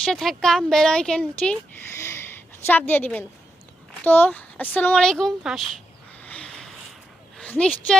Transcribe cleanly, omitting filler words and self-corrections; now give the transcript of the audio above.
থাকা বেল আইকনটি চাপ দিয়ে দিবেন। তো আসসালামু আলাইকুম। নিশ্চয়।